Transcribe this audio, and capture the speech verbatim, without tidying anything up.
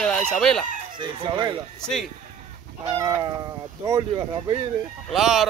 A Isabela. Sí, Isabela. Sí. A Antonio, a Ramírez. Claro.